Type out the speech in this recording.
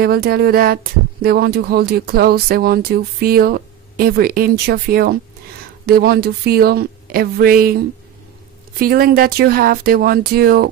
They will tell you that they want to hold you close, they want to feel every inch of you, they want to feel every feeling that you have, they want to